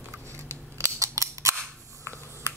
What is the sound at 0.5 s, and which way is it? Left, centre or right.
Scissors, right.